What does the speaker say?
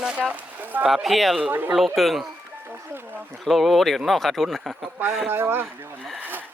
เนาะเจ้า ปลาเพี้ยโลกึ่ง โลครึ่งเนาะ โลเดียวนอกขาดทุน ไปอะไรวะ